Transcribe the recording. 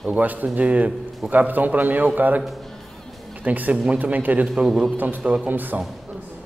Eu gosto de... O capitão, para mim, é o cara que tem que ser muito bem querido pelo grupo, tanto pela comissão.